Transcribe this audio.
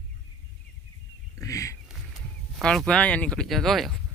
કાળુભાઈ અહીંયા નીકળી જતો.